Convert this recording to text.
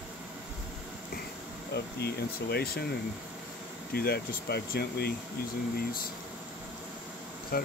Of the insulation, and do that just by gently using these.